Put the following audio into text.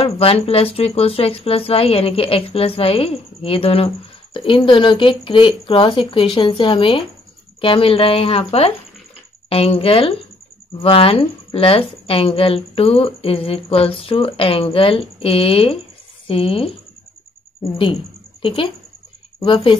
1 plus 2 equals to x plus y, यानी कि x plus Y ये दोनों, तो इन दोनों के क्रॉस इक्वेशन से हमें क्या मिल रहा है यहाँ पर, angle 1 plus angle 2 is equals to angle ACD। ठीक है, वह फिर।